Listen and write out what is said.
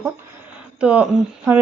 তো আমি।